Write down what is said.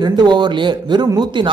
2 ஓவர்லயே வெறும் 100.